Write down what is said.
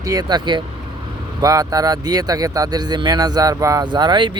দিয়ে থাকে বা তারা দিয়ে থাকে, তাদের যে ম্যানেজার বা যারাই।